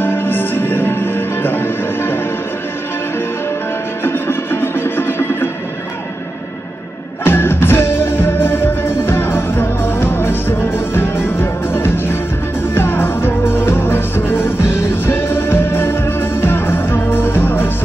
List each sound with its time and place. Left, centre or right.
0.0 s music: left
4.0 s music: left
7.2 s music: left